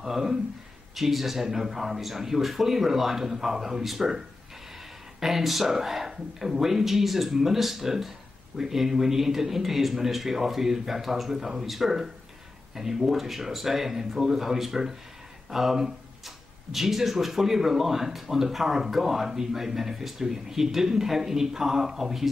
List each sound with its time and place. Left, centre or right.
0.0 s speech: centre
5.2 s speech: centre